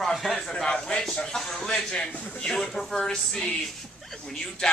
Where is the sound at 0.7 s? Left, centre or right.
Centre.